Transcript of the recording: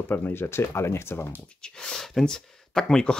Pewnej rzeczy, ale nie chcę wam mówić. Więc tak, moi kochani.